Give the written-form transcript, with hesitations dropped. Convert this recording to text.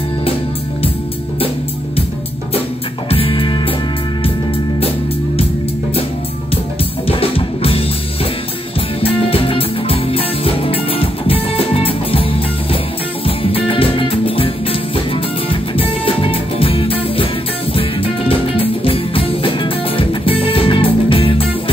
(no speech)